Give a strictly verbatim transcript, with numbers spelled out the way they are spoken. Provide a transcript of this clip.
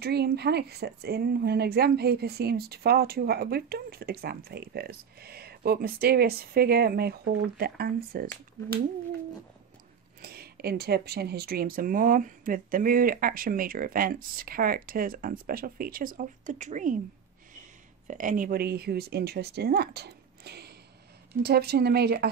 Dream, panic sets in when an exam paper seems far too hard. We've done exam papers. What mysterious figure may hold the answers? Ooh. Interpreting his dream some more with the mood, action, major events, characters, and special features of the dream. For anybody who's interested in that. Interpreting the major